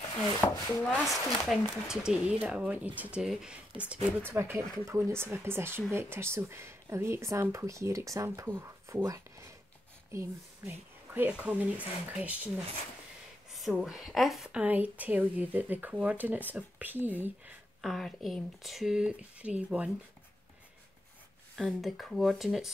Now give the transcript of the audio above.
Now, last wee thing for today that I want you to do is to be able to work out the components of a position vector. So a wee example here, example 4. Right, quite a common exam question this. So if I tell you that the coordinates of P are 2, 3, 1, and the coordinates